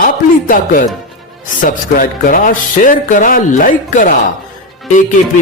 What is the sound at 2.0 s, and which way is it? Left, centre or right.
Speech, left.